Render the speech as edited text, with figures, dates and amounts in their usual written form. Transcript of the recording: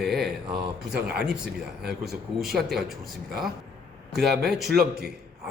부상을 안 입습니다. 그래서 그 시간대가 좋습니다. 그 다음에 줄넘기.